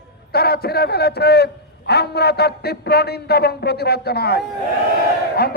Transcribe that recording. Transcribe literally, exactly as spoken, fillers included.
তারা ছিঁড়ে ফেলেছে। আমরা তার তীব্র নিন্দা এবং প্রতিবাদ জানাই।